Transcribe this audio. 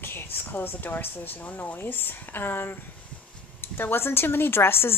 Okay, just close the door so there's no noise. There wasn't too many dresses.